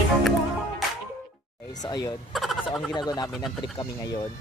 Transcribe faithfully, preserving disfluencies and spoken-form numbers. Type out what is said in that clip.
Okay, so ayun. So ang ginagawa namin, ng trip kami ngayon.